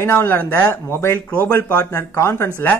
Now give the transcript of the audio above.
சைனாவில் நடந்த mobile global partner கான்ஃபரன்ஸ்ல.